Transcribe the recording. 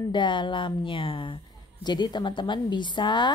Dalamnya. Jadi teman-teman bisa